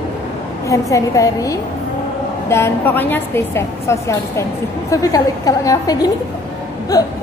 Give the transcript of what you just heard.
Hand sanitizer, dan pokoknya stay safe, social distancing. Tapi kalau ngafe gini.